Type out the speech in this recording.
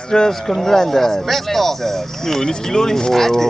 Asbestos Conblended. Asbestos. Yo, ni sekilo ni. Oh.